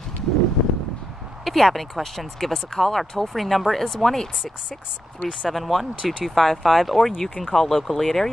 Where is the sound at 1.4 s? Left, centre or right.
Centre.